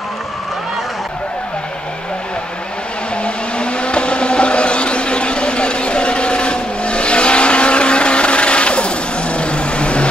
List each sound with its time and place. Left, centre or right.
3.5 s vehicle: left